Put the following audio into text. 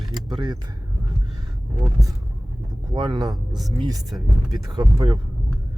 Гібрид. От буквально з місця він підхопив.